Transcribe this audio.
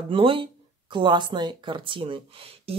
Одной классной картины. И